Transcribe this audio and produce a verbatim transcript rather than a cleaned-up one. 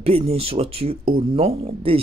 Béni sois-tu au nom de